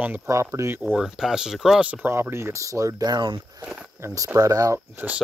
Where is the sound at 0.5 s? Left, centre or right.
Right.